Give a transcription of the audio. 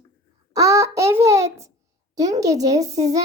Aa evet. Dün gece size